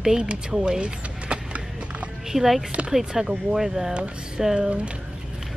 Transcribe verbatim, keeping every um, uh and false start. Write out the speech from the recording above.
Baby toys. He likes to play tug of war though, so.